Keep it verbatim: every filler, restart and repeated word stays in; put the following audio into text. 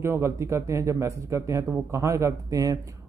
जो गलती करते हैं, जब मैसेज करते हैं तो वो कहाँ करते हैं।